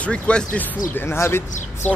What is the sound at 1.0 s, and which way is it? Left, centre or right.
Speech, left.